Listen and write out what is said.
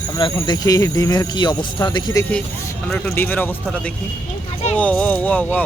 আমরা এখন দেখি ডিমের কি অবস্থা, দেখি দেখি আমরা একটু ডিমের অবস্থাটা দেখি। ও ও ও ও।